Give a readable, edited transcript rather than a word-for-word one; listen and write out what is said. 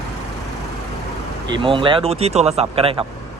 กี่โมงแล้วดูที่โทรศัพท์ก็ได้ครับ